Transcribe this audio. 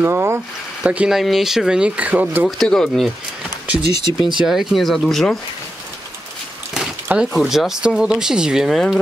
No, taki najmniejszy wynik od 2 tygodni. 35 jajek, nie za dużo. Ale kurczę, aż z tą wodą się dziwię. Miałem